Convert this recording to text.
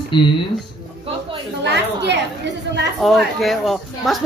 Is The last gift. This is the last one. Okay, oh. Mas.